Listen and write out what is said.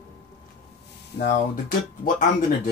Now, what I'm going to